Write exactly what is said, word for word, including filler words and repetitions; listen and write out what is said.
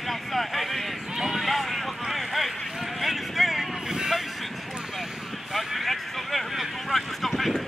Outside, hey, balance, working in. Hey, the biggest thing is patience. All right, three X's over there. Here we go, do it right. Let's go. Hey.